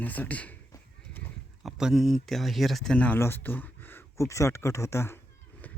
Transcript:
आपण त्याही रस्त्यानं आलो असतो, खूप शॉर्टकट होता.